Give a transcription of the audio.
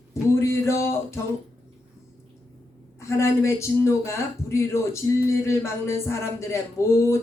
불의로 하나님의 진노가 불의로 진리를 막는 사람들의 모든.